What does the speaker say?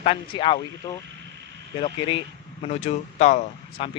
Ciawi itu belok kiri menuju tol.